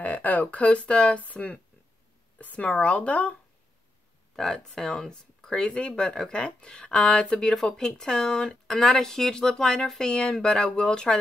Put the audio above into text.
Oh, Costa Smeralda. That sounds crazy, but okay. It's a beautiful pink tone. I'm not a huge lip liner fan, but I will try